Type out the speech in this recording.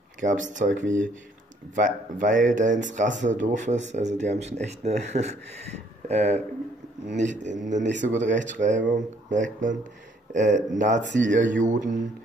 Gab es Zeug wie weil deins Rasse doof ist, also die haben schon echt eine nicht so gute Rechtschreibung, merkt man. Nazi, ihr Juden.